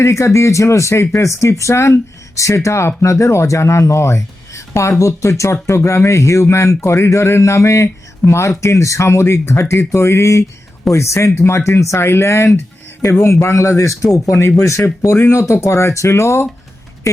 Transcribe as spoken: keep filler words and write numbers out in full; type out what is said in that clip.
America দিয়েছিল সেই prescription, সেটা আপনাদের অজানা নয়। পার্বত্য চট্টগ্রামে হিউম্যান করিডরের নামে মার্কিন সামরিক ঘাঁটি তৈরি, ওই Saint Martin's island এবং বাংলাদেশকে উপনিবেশে পরিণত করা ছিল।